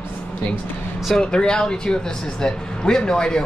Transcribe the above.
Things. So the reality too of this is that we have no idea.